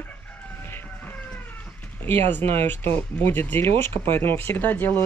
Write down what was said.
Я знаю, что будет дележка, поэтому всегда делаю.